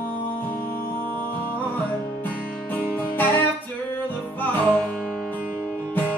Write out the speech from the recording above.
After the fall.